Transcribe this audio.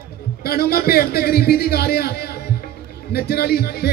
بھینو، میں بھیٹ تے غریبی دی گا رہیا، نچن والی۔